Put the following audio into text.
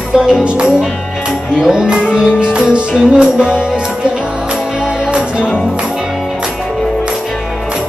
Phones ring. The only thing still singing was a dial tone.